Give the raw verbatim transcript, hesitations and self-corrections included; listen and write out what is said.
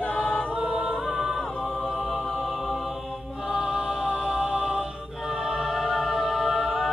The home of the